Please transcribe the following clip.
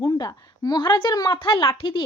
গুন্ডা মহারাজের মাথায় লাঠি দিয়ে।